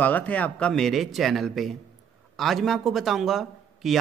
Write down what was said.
स्वागत है आपका मेरे चैनल पे। आज मैं आपको बताऊंगा कि।